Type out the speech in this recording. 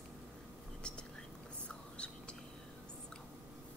I'm going to do like massage videos.